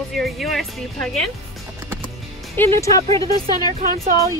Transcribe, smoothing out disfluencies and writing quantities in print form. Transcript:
Your USB plug-in. In the top part of the center console,